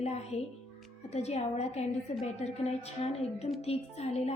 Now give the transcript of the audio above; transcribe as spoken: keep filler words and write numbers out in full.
आहे. आता जे आवळा कँडीचं बॅटर की नाही छान एकदम थिक झालेलं.